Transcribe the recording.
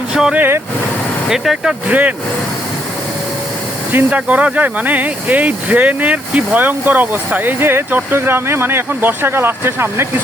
শহরের এটা একটা ড্রেন, চিন্তা করা যায় মানে এই ড্রেনের কি ভয়ঙ্কর অবস্থা। এই যে চট্টগ্রামে মানে এখন বর্ষাকাল আসছে সামনে, কিছু।